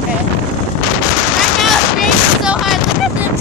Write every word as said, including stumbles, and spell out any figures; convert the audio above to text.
Right now it's raining so hard. Look at them.